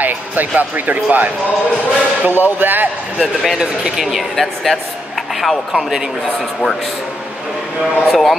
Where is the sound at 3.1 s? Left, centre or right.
Centre.